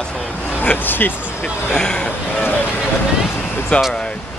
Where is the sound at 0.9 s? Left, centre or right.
Left.